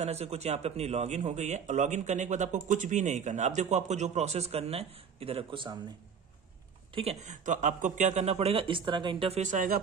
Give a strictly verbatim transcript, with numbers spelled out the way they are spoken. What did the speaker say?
तरह से कुछ यहाँ पे अपनी लॉगिन हो गई है। और लॉगिन करने के बाद आपको कुछ भी नहीं करना। अब देखो आपको जो प्रोसेस करना है इधर रखो सामने, ठीक है। तो आपको क्या करना पड़ेगा, इस तरह का इंटरफेस आएगा।